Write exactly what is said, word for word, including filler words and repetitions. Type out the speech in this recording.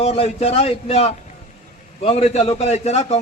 पवारला विचारा, इथल्या काँग्रेसच्या लोकांना विचारा.